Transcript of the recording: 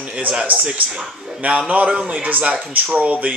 Is at 60. Now, not only does that control the